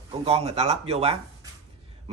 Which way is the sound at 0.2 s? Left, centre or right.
Centre.